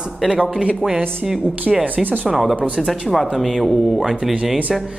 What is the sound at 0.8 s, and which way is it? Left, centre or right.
Speech, right.